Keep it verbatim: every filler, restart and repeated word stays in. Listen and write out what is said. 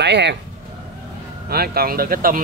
Lấy ha. Đó, còn được cái tum.